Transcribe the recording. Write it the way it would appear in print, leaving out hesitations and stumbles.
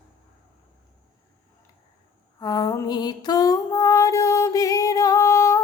আমি তোমার।